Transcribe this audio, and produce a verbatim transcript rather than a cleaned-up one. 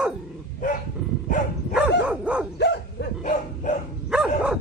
(no speech)